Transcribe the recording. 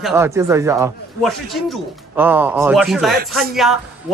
啊，介绍一下啊。我是金主。哦哦，我是来参加。